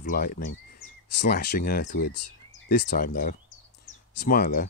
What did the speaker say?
Lightning, slashing earthwards. This time, though, Smiler